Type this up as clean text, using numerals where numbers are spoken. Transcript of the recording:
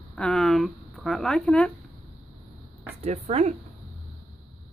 Quite liking it. It's different.